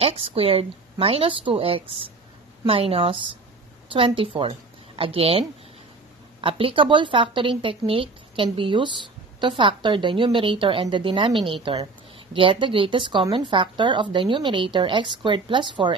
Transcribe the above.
X squared minus 2x minus 24. Again, applicable factoring technique can be used to factor the numerator and the denominator. Get the greatest common factor of the numerator x squared plus 4.